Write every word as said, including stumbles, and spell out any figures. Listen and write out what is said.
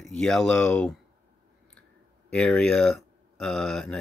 Yellow area, uh, and I